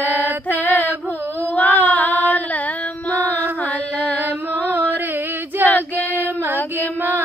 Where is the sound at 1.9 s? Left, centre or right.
Left.